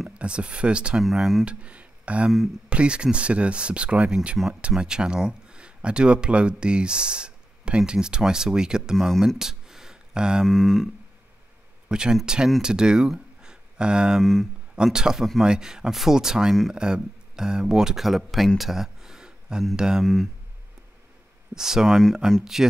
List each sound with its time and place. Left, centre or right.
0.2 s speech: centre
1.0 s speech: centre
1.4 s speech: centre
8.9 s speech: centre
9.4 s a sound: centre
10.4 s speech: centre
11.9 s speech: centre
14.2 s speech: centre
14.8 s speech: centre
18.6 s a sound: centre
19.7 s speech: centre
21.5 s speech: centre